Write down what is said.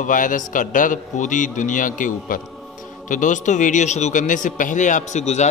Virus का डर पूरी दुनिया के ऊपर। तो दोस्तों, वीडियो शुरू करने से पहले आपसे गुजारिश।